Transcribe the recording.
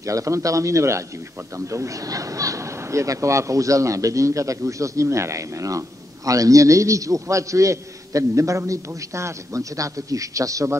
Ale Franta vám ji nevrátí už potom, to už je taková kouzelná bedínka, tak už to s ním nehrajeme, no. Ale mě nejvíc uchvacuje ten nemravný polštářek. On se dá totiž časovat.